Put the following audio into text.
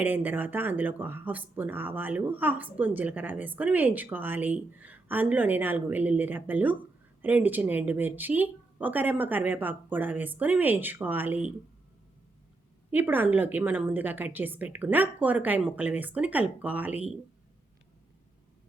వేడైన తర్వాత అందులో ఒక హాఫ్ స్పూన్ ఆవాలు, హాఫ్ స్పూన్ జీలకర్ర వేసుకొని వేయించుకోవాలి. అందులోనే 4 వెల్లుల్లి రెబ్బలు, 2 చిన్న ఎండుమిర్చి, ఒక రెమ్మ కరివేపాకు కూడా వేసుకొని వేయించుకోవాలి. ఇప్పుడు అందులోకి మనం ముందుగా కట్ చేసి పెట్టుకున్న కూరగాయ ముక్కలు వేసుకొని కలుపుకోవాలి.